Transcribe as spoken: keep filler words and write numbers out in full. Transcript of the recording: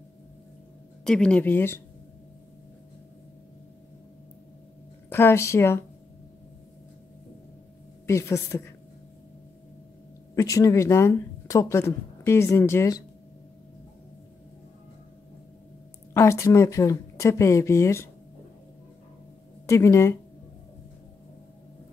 Dibine bir, karşıya bir fıstık. Üçünü birden topladım. Bir zincir, artırma yapıyorum. Tepeye bir, dibine.